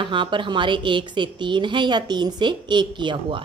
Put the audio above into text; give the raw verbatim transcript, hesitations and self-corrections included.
यहाँ पर हमारे एक से तीन है या तीन से एक किया हुआ।